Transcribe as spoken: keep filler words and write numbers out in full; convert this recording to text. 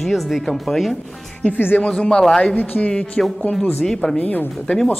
Dias de campanha e fizemos uma live que, que eu conduzi, para mim, eu até me emociono.